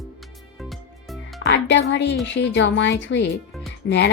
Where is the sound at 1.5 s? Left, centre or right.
Left.